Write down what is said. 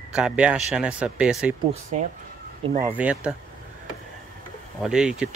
Acabei achando essa peça aí por 190. Olha aí que